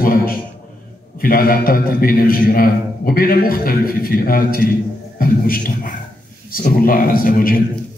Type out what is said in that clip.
الأزواج، في العلاقات بين الجيران وبين مختلف فئات المجتمع. أسأل الله عز وجل.